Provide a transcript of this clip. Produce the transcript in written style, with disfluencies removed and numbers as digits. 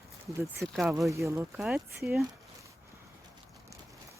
До цікавої локації.